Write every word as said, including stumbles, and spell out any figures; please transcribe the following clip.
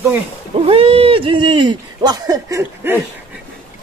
Tung. Uhui, Jinji. La.